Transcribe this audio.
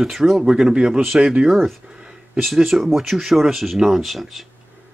Thrilled we're going to be able to save the earth. They said, what you showed us is nonsense.